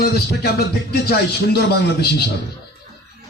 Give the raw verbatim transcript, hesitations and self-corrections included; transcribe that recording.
বাংলাদেশটাকে আমরা দেখতে চাই সুন্দর বাংলাদেশ হিসাবে।